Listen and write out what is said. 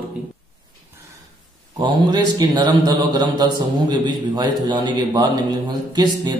कांग्रेस के नरम दल और गरम दल समूह के बीच विभाजित हो जाने के बाद निम्नलिखित किस नेता